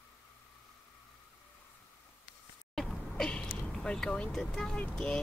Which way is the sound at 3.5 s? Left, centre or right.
Centre.